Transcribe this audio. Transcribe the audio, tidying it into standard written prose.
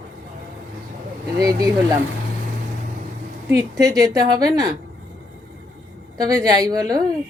Ready হলাম, তীর্থে যেতে হবে না? তবে যাই বলো,